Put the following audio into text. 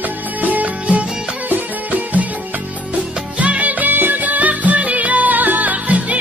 (no speech)